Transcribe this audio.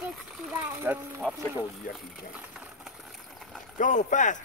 That's popsicle yucky junk. Go fast.